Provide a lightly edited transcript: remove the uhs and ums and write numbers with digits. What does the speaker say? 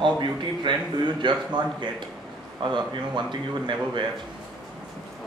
Or beauty trend do you just not get? Or one thing you would never wear?